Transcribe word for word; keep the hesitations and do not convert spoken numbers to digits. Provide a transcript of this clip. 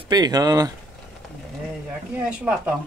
Despejando, né? É, já que enche o latão.